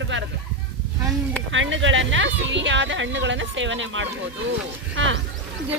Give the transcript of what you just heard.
ಮಾಡಬಾರ್ದು. ಹಣ್ಣುಗಳನ್ನ, ಸಿಹಿಯಾದ ಹಣ್ಣುಗಳನ್ನ ಸೇವನೆ ಮಾಡ್ಬೋದು.